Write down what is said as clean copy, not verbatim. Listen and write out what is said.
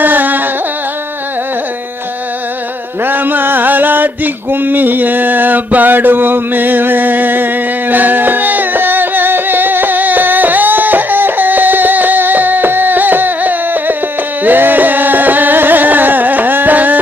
நாம ஆலாத்தி கும்மிய பாடுவோமே.